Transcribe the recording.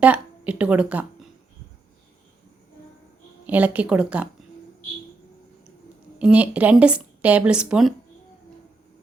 ഇട്ട് കൊടുക്കാം, ഇളക്കി കൊടുക്കാം. ഇനി 2 ടേബിൾ സ്പൂൺ.